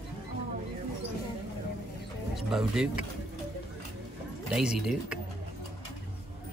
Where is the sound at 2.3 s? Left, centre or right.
Centre.